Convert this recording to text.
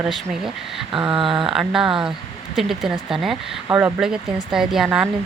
ರಶ್ಮಿಗೆ ಅಣ್ಣ ತಿಂಡಿ ತಿನ್ನಿಸ್ತಾನೆ. ಅವಳೊಬ್ಳಿಗೆ ತಿನ್ನಿಸ್ತಾ ಇದೀಯಾ, ನಾನು ನಿನ್ನ.